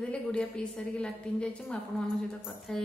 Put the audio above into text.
ଗୁଡ଼ିଆ ପିଇ ସାରିକି ଲାଟ୍ରିନ୍ ଯାଇଛି। ମୁଁ ଆପଣମାନଙ୍କ ସହିତ କଥା।